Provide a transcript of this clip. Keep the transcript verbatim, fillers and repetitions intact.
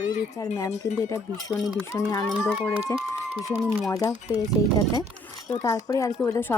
দিচ্ছে। আর ম্যাম কিন্তু এটা ভীষণই ভীষণই আনন্দ করেছে, ভীষণই মজা পেয়েছে এইটাতে। তো তারপরে আর কি ওদের সব।